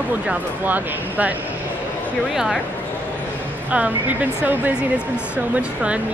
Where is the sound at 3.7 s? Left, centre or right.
Centre.